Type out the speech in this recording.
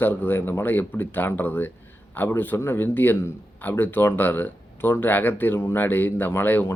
இருக்குது, இந்த மலை எப்படி தாண்டுறது அப்படி சொன்ன விந்தியன் அப்படி தோன்றாரு. தோன்றி அகத்தியர் முன்னாடி இந்த மலையை.